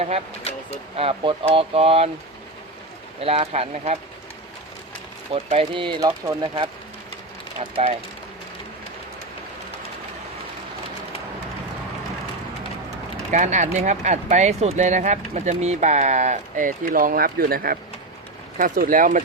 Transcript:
นะครับ ปลดออกก่อน เวลาขันนะครับ ปลดไปที่ล็อกชนนะครับ อัดไป การอัดนี่ครับ อัดไปสุดเลยนะครับ มันจะมีบ่าที่รองรับอยู่นะครับ ถ้าสุดแล้วมัน